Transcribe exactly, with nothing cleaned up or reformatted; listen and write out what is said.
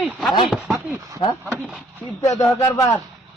হাতি হাতি। হ্যাঁ, চিন্তা দরকার বার।